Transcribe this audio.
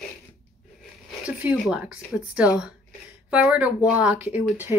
It's a few blocks, but still. If I were to walk, it would take